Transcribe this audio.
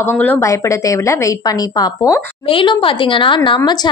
அவங்களும் பயப்பட தேவையில்ல, வெயிட் பண்ணி பார்ப்போம். மேலும் பார்த்தீங்கன்னா நம்ம